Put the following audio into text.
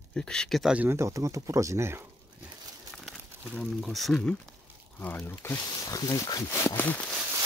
이렇게 쉽게 따지는데 어떤 것도 부러지네요. 그런 것은 이렇게 상당히 큰 아주.